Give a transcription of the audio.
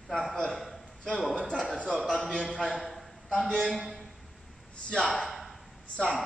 那对，所以我们站的时候单边开，单边下上。